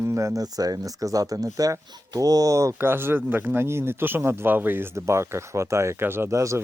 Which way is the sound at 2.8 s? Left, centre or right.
Right.